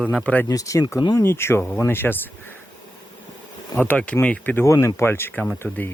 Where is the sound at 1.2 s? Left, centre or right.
Left.